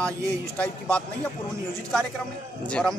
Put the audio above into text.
ये इस टाइप की बात नहीं है, पूर्व नियोजित कार्यक्रम है और हम।